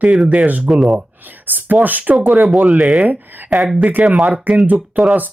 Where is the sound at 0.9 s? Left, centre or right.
Right.